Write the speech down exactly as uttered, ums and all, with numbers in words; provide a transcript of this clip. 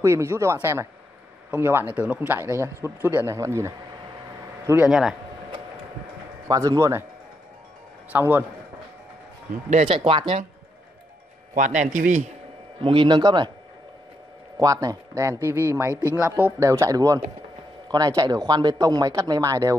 Quy mình rút cho bạn xem này. Không nhiều bạn lại tưởng nó không chạy đây nhá. Rút, rút điện này, bạn nhìn này. Rút điện nha này. Quạt dừng luôn này. Xong luôn. Để chạy quạt nhé. Quạt đèn tivi một nghìn nâng cấp này. Quạt này, đèn tivi, máy tính, laptop đều chạy được luôn. Con này chạy được khoan bê tông, máy cắt, máy mài đều.